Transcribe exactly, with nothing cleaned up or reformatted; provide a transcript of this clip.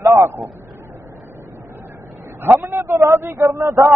अल्लाह को। हमने तो राजी करना था।